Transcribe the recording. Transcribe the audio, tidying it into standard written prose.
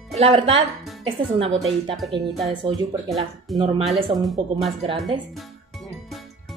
La verdad, esta es una botellita pequeñita de soju porque las normales son un poco más grandes.